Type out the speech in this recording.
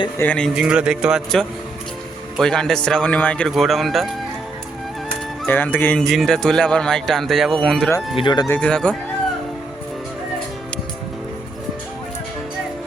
এখানে ইঞ্জিনগুলো দেখতে পাচ্ছ। ওইখানটায় শ্রাবণী মাইকের গোডাউনটা। এখান থেকে ইঞ্জিনটা তুলে আবার মাইকটা আনতে যাবো। বন্ধুরা, ভিডিওটা দেখতে থাকো।